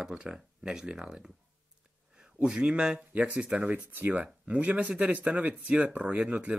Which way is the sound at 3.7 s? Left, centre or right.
Right.